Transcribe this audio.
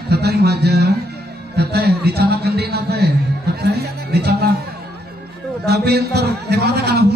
Teteh maja, teteh dicanak gendina teh, teteh dicanak. Da pinter, nyekel teh kana.